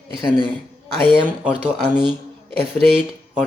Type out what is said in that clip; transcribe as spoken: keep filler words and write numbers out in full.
এখানে I am অর্থ আমি, এফ্রেইড।